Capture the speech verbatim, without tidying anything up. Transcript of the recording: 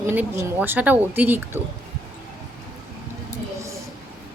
মানে মশাটা অতিরিক্ত।